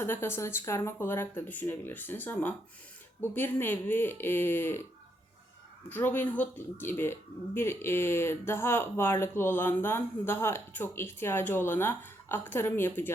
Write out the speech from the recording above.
Sadakasını çıkarmak olarak da düşünebilirsiniz ama bu bir nevi Robin Hood gibi bir daha varlıklı olandan daha çok ihtiyacı olana aktarım yapacağız.